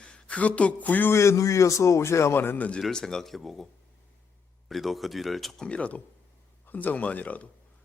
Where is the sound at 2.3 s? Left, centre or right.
Left.